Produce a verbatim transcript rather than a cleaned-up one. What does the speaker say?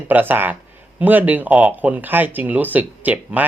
ประสาท เมื่อดึงออกคนไข้จึงรู้สึกเจ็บมาก